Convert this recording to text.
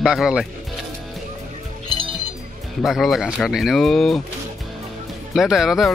बाख्रालाई घाँस काट्ने होइन हो। ल यता हेर त।